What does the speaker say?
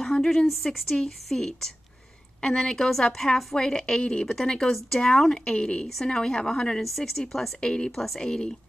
160 feet. And then it goes up halfway to 80, but then it goes down 80. So now we have 160 plus 80 plus 80.